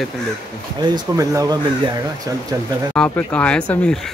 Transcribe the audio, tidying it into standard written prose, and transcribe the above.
अरे इसको मिलना होगा मिल जाएगा, चलता है। वहाँ पे कहाँ है समीर?